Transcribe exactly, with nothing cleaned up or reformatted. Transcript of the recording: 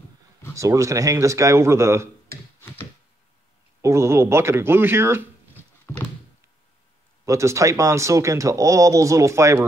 So we're just gonna hang this guy over the over the little bucket of glue here. Let this Titebond soak into all those little fibers.